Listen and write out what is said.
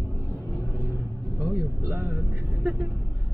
Oh, your vlog.